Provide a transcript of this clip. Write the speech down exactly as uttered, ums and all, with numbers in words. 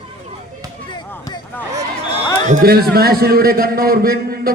ഉഗ്രൻ സ്മാഷിലൂടെ കണ്ണൂർ വീണ്ടും.